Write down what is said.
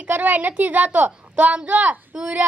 કરવાય નથી જાતો. તો આમ જો તું.